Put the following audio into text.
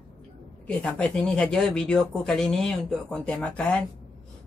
Okey, sampai sini saja video aku kali ni untuk konten makan.